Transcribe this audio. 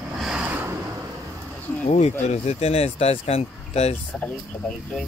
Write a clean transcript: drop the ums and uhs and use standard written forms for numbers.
Uy, pero usted tiene, está.